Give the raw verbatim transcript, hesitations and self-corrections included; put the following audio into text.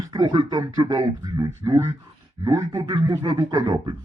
Trochę tam trzeba odwinąć. No i, no i to też można do kanapek.